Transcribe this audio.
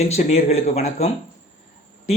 Junction நேயர்களுக்கு வணக்கம். D.